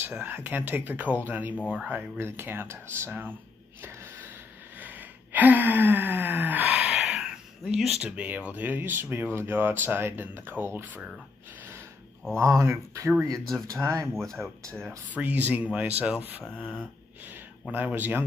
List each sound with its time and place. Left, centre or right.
0.2 s speech: right
3.8 s a sound: right
4.7 s gasp: right
7.0 s speech: centre; by 11.0 s right
12.4 s speech: right
14.1 s speech: centre
15.0 s speech: centre
17.6 s speech: centre